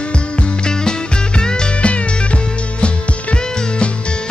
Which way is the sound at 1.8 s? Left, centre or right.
Left.